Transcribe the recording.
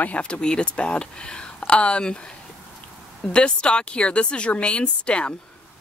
I have to weed, it's bad. This stalk here, this is your main stem.